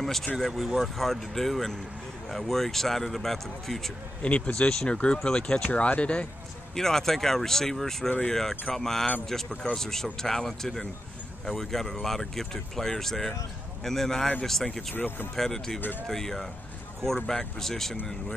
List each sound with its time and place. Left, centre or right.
0.0 s speech: centre
4.2 s speech: left
4.6 s speech: centre
6.7 s speech: centre
15.0 s speech: left
15.3 s speech: centre